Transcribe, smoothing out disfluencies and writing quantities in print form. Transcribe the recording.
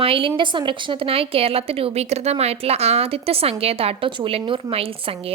മയിലിന്റെ സംരക്ഷണത്തിനായി കേരളത്തിൽ രൂപീകൃതമായിട്ടുള്ള ആദ്യത്തെ സങ്കേതാട്ടോ ചൂലന്നൂർ മയിൽ സങ്കേതം.